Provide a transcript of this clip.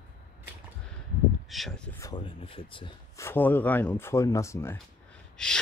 Scheiße, voll in die Pfütze. Voll rein und voll nassen, ey.